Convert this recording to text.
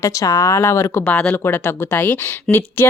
చాలా వరకు బాధలు కూడా తగ్గుతాయి. నిత్య.